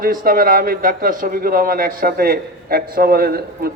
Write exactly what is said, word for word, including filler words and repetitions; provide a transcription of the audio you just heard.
ইসলামের আমির ডাক্তার শফিকুর রহমান একসাথে এক সফরে।